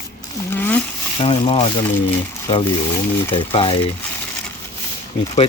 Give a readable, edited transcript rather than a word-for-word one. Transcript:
อือหือ ข้างในหม้อจะมีตะหลิว มีสายไฟ มีถ้วย